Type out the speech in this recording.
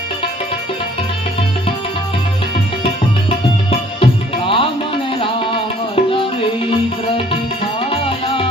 રામ ને રામ ચરિત્ર દિખાયા.